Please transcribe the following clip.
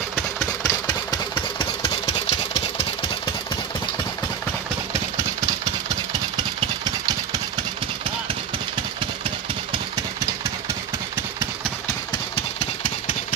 (no speech)